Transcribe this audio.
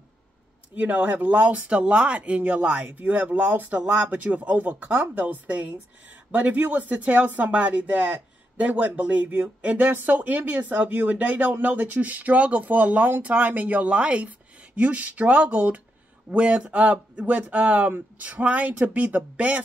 you know, have lost a lot in your life. You have lost a lot, but you have overcome those things. But if you was to tell somebody that, they wouldn't believe you. And they're so envious of you, and they don't know that you struggled for a long time in your life. You struggled with trying to be the best.